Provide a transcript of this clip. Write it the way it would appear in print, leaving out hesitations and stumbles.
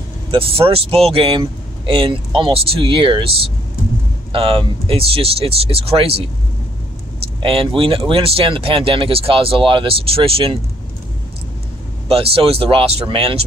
The first bowl game in almost 2 years. It's crazy. And we understand the pandemic has caused a lot of this attrition, but so is the roster management.